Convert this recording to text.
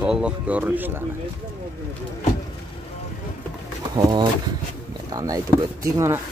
To'liq ko'rinishlari. Xo'p, metanni aytib o'tdik mana.